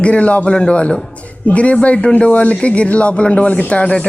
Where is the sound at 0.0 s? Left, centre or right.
Left.